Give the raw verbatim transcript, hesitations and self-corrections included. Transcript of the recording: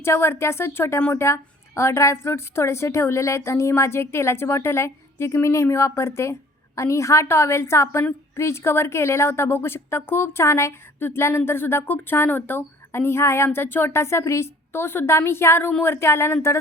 त्याच्यावरती असं छोट्या मोठ्या ड्रायफ्रूट्स थोडेसे ठेवलेले आहेत आणि माझी एक तेलाची बॉटल आहे, जी की मी नेहमी वापरते. आणि हा टॉवेलचा आपण फ्रीज कवर केलेला होता, बघू शकता खूप छान आहे, धुतल्यानंतर सुद्धा खूप छान होतो. आणि हा आहे आमचा छोटासा फ्रीज, तो सुद्धा आम्ही ह्या रूमवरती आल्यानंतर.